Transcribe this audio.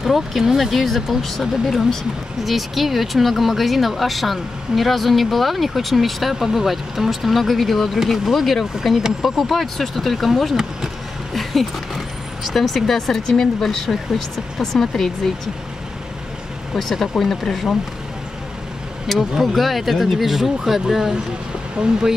Пробки, ну, надеюсь, за полчаса доберемся. Здесь в Киеве очень много магазинов Ашан. Ни разу не была в них, очень мечтаю побывать, потому что много видела других блогеров, как они там покупают все, что только можно. Что там всегда ассортимент большой, хочется посмотреть, зайти. Костя такой напряжен. Его пугает эта движуха, да. Он боится.